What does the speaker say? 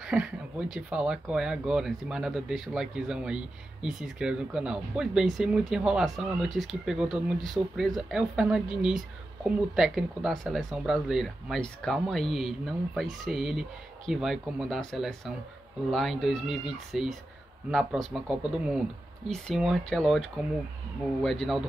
Vou te falar qual é agora. Antes de mais nada, deixa o likezão aí e se inscreve no canal. Pois bem, sem muita enrolação, a notícia que pegou todo mundo de surpresa é o Fernando Diniz como técnico da seleção brasileira. Mas calma aí, ele não vai ser ele que vai comandar a seleção lá em 2026 na próxima Copa do Mundo. E sim o Ancelotti, como o Edinaldo.